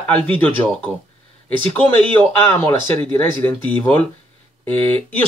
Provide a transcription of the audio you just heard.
Al videogioco. E siccome io amo la serie di Resident Evil, io